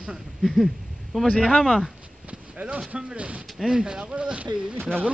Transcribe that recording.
¿Cómo se llama? El hombre. ¿Eh? El abuelo de Heidi. El abuelo.